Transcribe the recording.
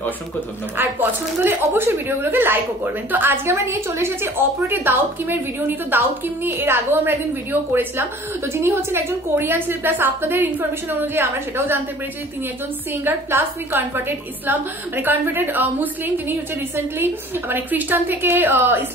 অসংখ্য ধন্যবাদ। আর পছন্দ হলে অবশ্যই ভিডিওগুলোকে লাইকও করবেন। তো আজকে আমরা নিয়ে চলে এসেছি অপারেটর দাউদ কিমের ভিডিও নিয়ে। তো দাউদ কিম নিয়ে এর আগেও আমরা একদিন ভিডিও করেছিলাম। তো যিনি হচ্ছেন একজন কোরিয়ান ছেলে, প্লাস আপনাদের ইনফরমেশন অনুযায়ী আমরা সেটাও জানতে পেরেছি তিনি একজন সিঙ্গার, প্লাস তিনি কনভার্টেড ইসলাম, মানে কনভার্টেড মুসলিম। তিনি হচ্ছে রিসেন্টলি মানে খ্রিস্টান থেকে